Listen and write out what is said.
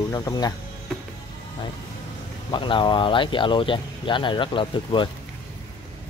500 ngàn. Đấy. Bác nào lấy thì alo cho em, giá này rất là tuyệt vời.